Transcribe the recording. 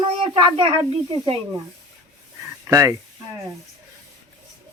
এ চাঁদে হাত দিতে চাই না। তাই? হ্যাঁ।